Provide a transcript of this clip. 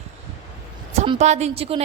సంపాదించుకున్న.